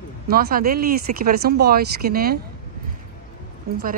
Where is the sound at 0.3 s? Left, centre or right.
Right.